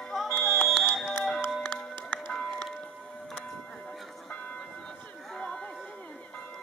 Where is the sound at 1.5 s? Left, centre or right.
Centre.